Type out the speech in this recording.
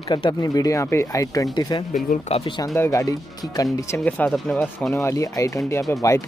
करते अपनी वीडियो यहाँ पे i20 से, बिल्कुल काफ़ी शानदार गाड़ी की कंडीशन के साथ अपने पास होने वाली है। i20 यहाँ पे वाइट।